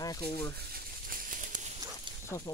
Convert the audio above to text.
Back over something.